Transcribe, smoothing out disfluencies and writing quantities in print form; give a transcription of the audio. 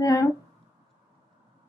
No.